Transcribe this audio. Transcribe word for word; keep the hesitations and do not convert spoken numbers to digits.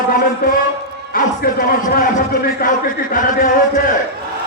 বলেন তো, আজকে জনসভায় আসার জন্য কাউকে কি টাকা দেওয়া হয়েছে?